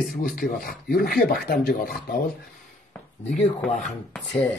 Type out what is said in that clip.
Эсэргүүцлийг олох, ерөнхий багтаамжийг олохдоо бол нэгийг хуваах нь C.